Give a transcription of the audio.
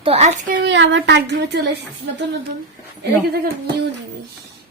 তো আজকে আমি আবার টাকধুমে চলে এসেছি নতুন নতুন। এটা কিন্তু একটা নিউ জিনিস।